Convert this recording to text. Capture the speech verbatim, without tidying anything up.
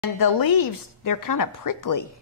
And the leaves, they're kind of prickly.